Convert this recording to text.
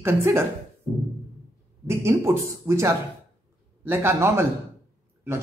Consider the inputs which are like our normal logic.